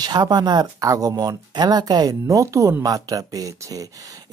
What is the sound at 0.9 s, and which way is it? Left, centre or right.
Speech, right.